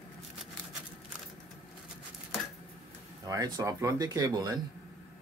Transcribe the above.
Alright, so I plug the cable in.